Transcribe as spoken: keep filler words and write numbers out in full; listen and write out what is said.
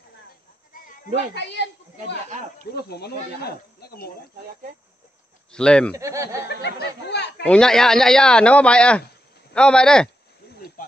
Slim. Oh, nyak ya, nyak ya. Nama baik ah. Nama baik deh.